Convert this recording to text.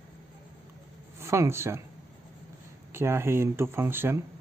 Function. क्या है into function?